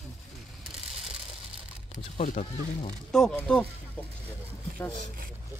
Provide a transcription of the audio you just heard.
색깔이 다 틀리구나. 또. 자.